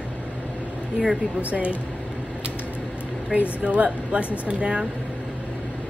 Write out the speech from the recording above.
You hear people say, praises go up, blessings come down.